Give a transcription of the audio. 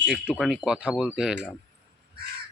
একটুখানি কথা বলতে এলাম।